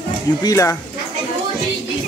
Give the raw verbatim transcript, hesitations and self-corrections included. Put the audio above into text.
Yung pila.